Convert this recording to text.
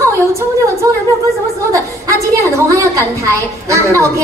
有冲就有冲，有没有分什么时候的？啊，今天很红，他要赶台，那 OK。